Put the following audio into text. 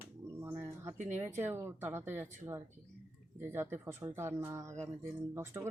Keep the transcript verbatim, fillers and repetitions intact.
মানে হাতি নেমেছে, ও তাড়াতে যাচ্ছিলো আর কি, যে যাতে ফসলটা আর না আগামী দিন নষ্ট করে।